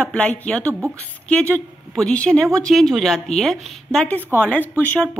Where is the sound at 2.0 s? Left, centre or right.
Centre.